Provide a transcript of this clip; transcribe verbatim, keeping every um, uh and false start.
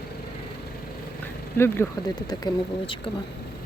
Люблю ходити такими вуличками.